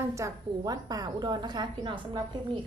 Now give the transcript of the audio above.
จากปู่วัดป่าอุดรนะคะ พี่น้องสำหรับคลิปนี้